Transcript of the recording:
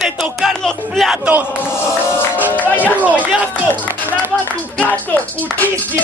De tocar los platos. ¡Vaya toyaco! ¡Lava tu gato! ¡Cuchisi!